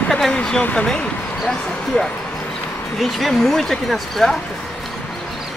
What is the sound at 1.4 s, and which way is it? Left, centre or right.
Speech, centre.